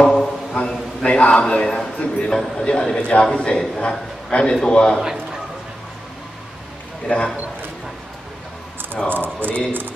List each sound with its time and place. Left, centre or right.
0.0 s mantra: centre
1.5 s a man's voice: centre
7.1 s a man's voice: centre
9.1 s speech: right